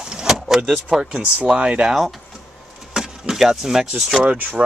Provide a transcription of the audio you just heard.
Or this part can slide out. You got some extra storage.